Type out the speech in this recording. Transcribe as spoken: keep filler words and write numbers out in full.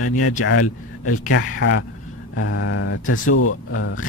أن يجعل الكحة آه، تسوء. آه،